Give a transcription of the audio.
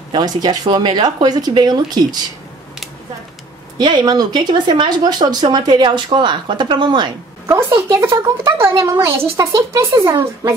Então esse aqui acho que foi a melhor coisa que veio no kit. E aí, Manu, o que que você mais gostou do seu material escolar? Conta pra mamãe. Com certeza foi o computador, né, mamãe? A gente tá sempre precisando. Mas